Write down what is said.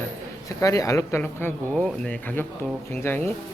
색깔이 알록달록하고, 네, 가격도 굉장히